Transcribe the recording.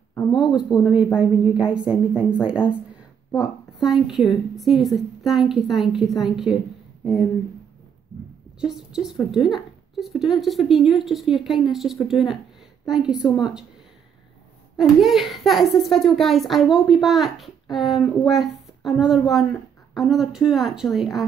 I'm always blown away by when you guys send me things like this. But thank you, seriously, thank you, thank you, thank you. Just for doing it, just for doing it, just for being you, just for your kindness, just for doing it. Thank you so much. And yeah, that is this video, guys. I will be back with another one, another two actually. I